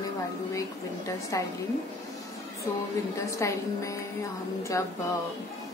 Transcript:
वाली हूँ एक winter styling. So winter styling में हम जब